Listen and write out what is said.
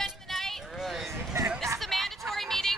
Spending the night. This is a mandatory meeting.